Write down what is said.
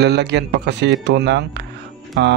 Lalagyan pa kasi ito ng